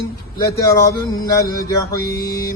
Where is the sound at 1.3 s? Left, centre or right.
Centre.